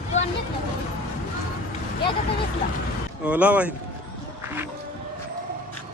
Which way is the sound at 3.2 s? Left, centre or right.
Centre.